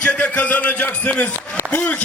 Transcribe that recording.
Ülkede kazanacaksınız. Bu ülke